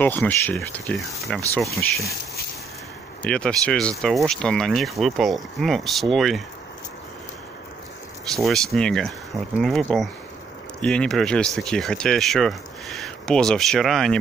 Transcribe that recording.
Сохнущие, такие прям сохнущие. И это все из-за того, что на них выпал, ну, слой снега. Вот он выпал, и они превратились в такие. Хотя еще позавчера они